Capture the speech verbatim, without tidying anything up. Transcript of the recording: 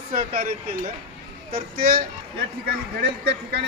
सहकार्य केलं तर ते या ठिकाणी घडेल. त्या ठिकाणी.